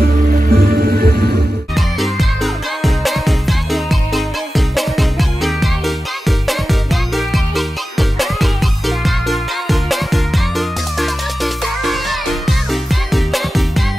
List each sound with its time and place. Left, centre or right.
0.5 s music: right
1.8 s music: centre